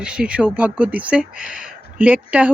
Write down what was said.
সেই সৌভাগ্য দিছে। লেকটা।